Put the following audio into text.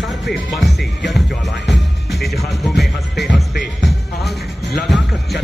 Sir पे बरसे यज्ञ ज्वालाएं, निज हाथों में हंसते हंसते आग लगाकर चल।